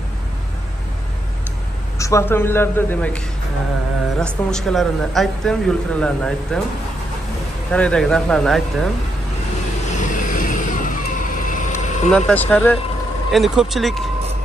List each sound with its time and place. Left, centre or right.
2.0 s a woman's voice: centre
4.2 s a man's voice: centre
7.7 s a man's voice: centre
9.8 s vehicle: left
12.1 s a man's voice: centre